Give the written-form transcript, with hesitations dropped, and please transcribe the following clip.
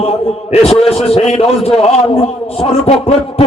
এসো এসো সেই নৌজোয়ান সর্বক্লব্য।